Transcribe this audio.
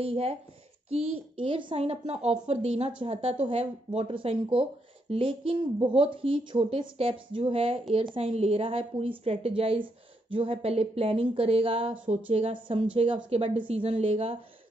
है कि air sign अपना ऑफर देना चाहता तो है वाटर साइन को, लेकिन बहुत ही छोटे स्टेप्स जो है एयर साइन ले रहा है। पूरी स्ट्रेटेजाइज जो है पहले प्लानिंग करेगा, सोचेगा, समझेगा, उसके बाद डिसीजन लेगा।